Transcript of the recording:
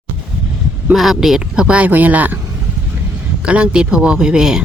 มาอัปเดตผักพายพ่อใหญ่ละ กำลังติดพะวอแพแว